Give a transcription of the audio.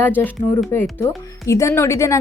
Just 100 ರೂಪಾಯಿ ಇತ್ತು. ಇದನ್ನು ನೋಡಿದೆ.